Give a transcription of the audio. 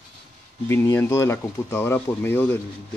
viniendo de la computadora por medio del